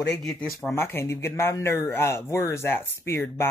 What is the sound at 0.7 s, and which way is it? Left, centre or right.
Speech, left.